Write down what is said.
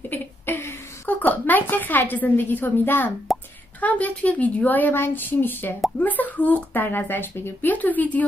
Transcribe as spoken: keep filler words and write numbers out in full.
کوکو، من که خرج زندگی تو می‌دم، تو هم بیا توی ویدیوهای من چی می‌شه، مثل حقوق در نظرش بگیر، بیا تو ویدیو.